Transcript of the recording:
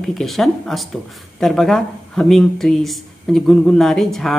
असतो. तर बघा, हमिंग ट्रीज म्हणजे गुणगुणणारे झाड.